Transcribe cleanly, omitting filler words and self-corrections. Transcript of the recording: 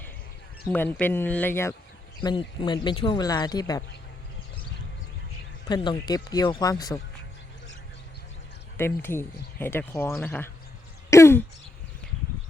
เหมือนเป็นระยะ มันเหมือนเป็นช่วงเวลาที่แบบ เพิ่นต้องเก็บเกี่ยวความสุข เต็มที่ให้เจ้าของนะคะ